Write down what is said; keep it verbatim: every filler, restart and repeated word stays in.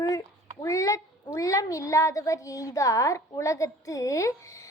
உள்ளம் இல்லாதவர் எய்தார் உலகத்து.